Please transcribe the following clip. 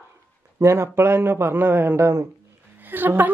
ഞാൻ അപ്പളാ എന്നെ പറഞ്ഞ വേണ്ടാന്ന്.